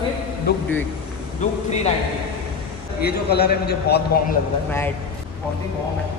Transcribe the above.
Duke 390। ये जो colour है मुझे बहुत बॉम्ब लग रहा है, मैट बहुत ही बॉम्ब है।